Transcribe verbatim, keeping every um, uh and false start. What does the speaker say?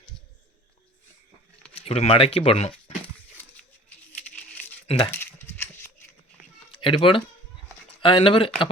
இப்படி மடக்கி போடணும். இந்தா, எப்படி போடு. ஆ, என்ன பேர்?